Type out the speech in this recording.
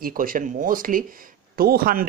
ఈ question mostly 200.